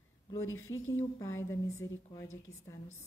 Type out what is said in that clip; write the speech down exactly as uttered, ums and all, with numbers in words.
Glorifiquem o Pai da misericórdia que está no céu.